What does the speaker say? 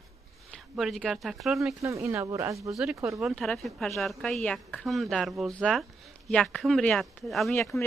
Бори дигар такрор мекунам, ин навор аз бозори Корвон, тарафи Пожарка, якум дарвоза, якум ряд, ҳамин якум.